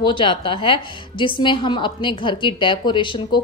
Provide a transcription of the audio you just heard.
हो जाता है, जिसमें हम अपने घर की डेकोरेशन को